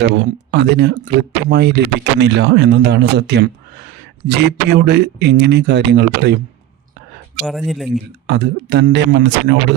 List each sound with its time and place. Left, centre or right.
0.0 s speech: right
7.4 s speech: centre
8.3 s speech: right